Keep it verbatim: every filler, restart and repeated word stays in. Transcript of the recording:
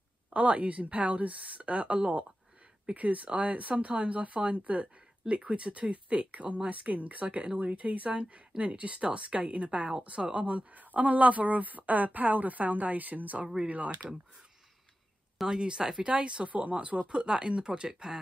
I like using powders uh, a lot because I sometimes I find that liquids are too thick on my skin because I get an oily T-zone and then it just starts skating about. So I'm a, I'm a lover of uh, powder foundations. I really like them. I use that every day, so I thought I might as well put that in the project pan.